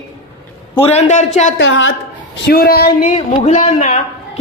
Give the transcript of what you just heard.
पुरंदरच्या तहात शिवरायांनी मुघलांना.